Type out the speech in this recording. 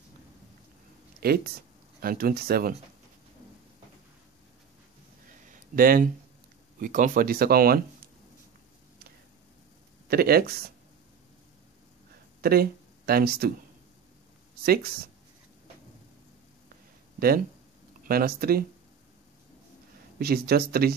8 and 27. Then we come for the second one, 3x, 3 times 2, 6, then minus 3, which is just 3.